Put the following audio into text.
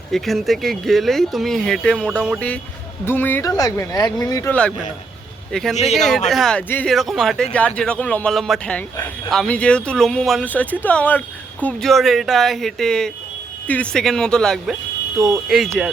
এখান থেকে গেলেই তুমি হেঁটে মোটামুটি 2 মিনিটও লাগবে না, 1 মিনিটও লাগবে না। এখান থেকে হেঁটে, হ্যাঁ, যে যেরকম হাঁটে, যার যেরকম লম্বা লম্বা ঠ্যাং। আমি যেহেতু লম্বু মানুষ আছি, তো আমার খুব জোর এটা হেঁটে 30 সেকেন্ড মতো লাগবে। তো এই যে।